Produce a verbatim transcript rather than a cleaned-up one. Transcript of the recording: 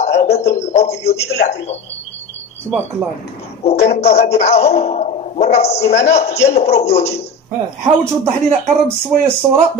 هذاك ال antibiotique اللي عطيتهم. تبارك الله عليك. وكنبقى غادي معاهم مرة في السيمانة ديال البروبيوتيك. حاول توضح لنا، قرب شوية الصورة.